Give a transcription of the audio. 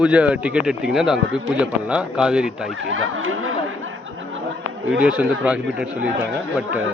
பூஜை டிக்கெட் எடுத்திங்கன்னா அங்கே போய் பூஜை பண்ணலாம். காவேரி தாய்க்கு தான். வீடியோஸ் வந்து ப்ராஹிபிட்டட் சொல்லியிருக்காங்க. பட்.